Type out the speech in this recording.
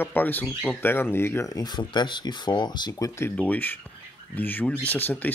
Aparição do Pantera Negra em Fantastic Four 52, de julho de 65.